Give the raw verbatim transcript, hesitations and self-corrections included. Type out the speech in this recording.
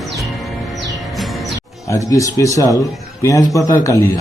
আজকে স্পেশাল পেঁয়াজ পাতার কালিয়া।